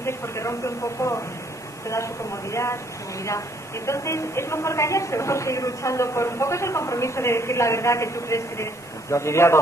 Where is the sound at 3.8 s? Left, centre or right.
Left.